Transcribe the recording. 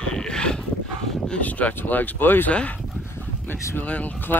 Stretch your legs, boys, eh? Nice wee little climb.